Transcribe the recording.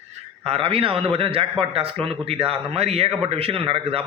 ரவீனா வந்து பார்த்தீங்கன்னா ஜாக்பாட் டாஸ்கில் வந்து குத்திட்டா. அந்த மாதிரி ஏகப்பட்ட விஷயங்கள் நடக்குது.